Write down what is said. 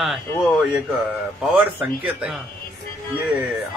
वो एक पावर संकेत है। ये।